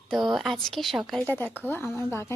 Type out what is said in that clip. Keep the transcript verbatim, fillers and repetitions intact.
তো আজকে সকালটা দেখো আমার বাগান।